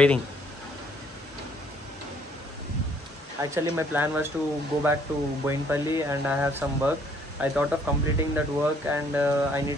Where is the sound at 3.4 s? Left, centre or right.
Centre.